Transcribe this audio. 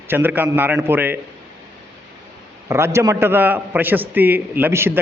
ಚಂದ್ರಕಾಂತ್ ನಾರಾಯಣಪುರೆ ರಾಜ್ಯ ಮಟ್ಟದ ಪ್ರಶಸ್ತಿ ಲಭಿಸಿದ್ದ.